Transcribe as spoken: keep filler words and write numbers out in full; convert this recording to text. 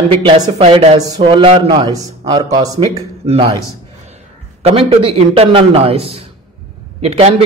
Be classified as solar noise or cosmic noise. Coming to the internal noise, it can be